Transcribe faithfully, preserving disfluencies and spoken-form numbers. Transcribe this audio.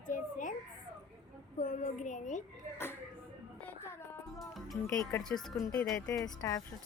Friends, pomegranate. ఇంకా ఇక్కడ చూసుకుంటే ఇదైతే స్టార్ ఫ్రూట్స్.